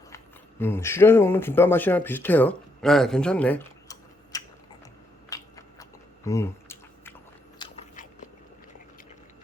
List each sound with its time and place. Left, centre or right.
0.6 s speech: centre
5.3 s chewing: centre
7.6 s biting: left